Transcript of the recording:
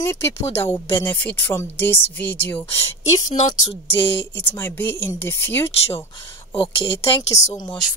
Many people that will benefit from this video. If not today, it might be in the future. Okay, thank you so much.